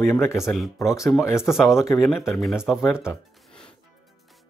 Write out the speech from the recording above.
Noviembre, que es el próximo, este sábado que viene, termina esta oferta.